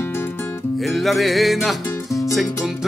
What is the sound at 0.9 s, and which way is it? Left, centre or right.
Music, centre.